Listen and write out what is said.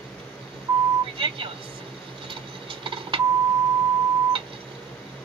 Ridiculous.